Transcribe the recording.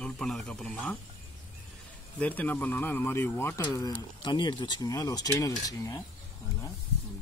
Role பண்ணதுக்கப்புறமா இதை எடுத்து என்ன பண்ணோன்னா, இந்த மாதிரி வாட்டர் தண்ணி எடுத்து வச்சுக்கோங்க. அதில் ஒரு ஸ்ட்ரெயினர் வச்சுக்கோங்க. அதில்.